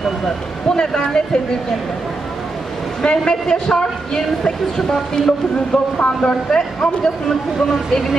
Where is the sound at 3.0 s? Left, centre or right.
Centre.